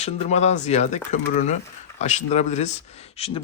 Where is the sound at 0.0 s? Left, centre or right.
Left.